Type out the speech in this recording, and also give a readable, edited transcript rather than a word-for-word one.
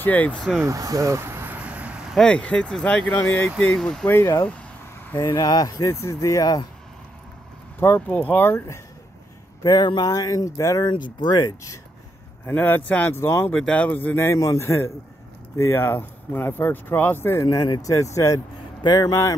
Shave soon. So, hey, this is Hiking on the AT with Guido, and this is the Purple Heart Bear Mountain Veterans Bridge. I know that sounds long, but that was the name on the when I first crossed it, and then it just said Bear Mountain.